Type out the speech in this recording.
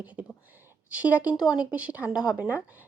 রেখে দিব। শিরা কিন্তু অনেক বেশি ঠান্ডা হবে না।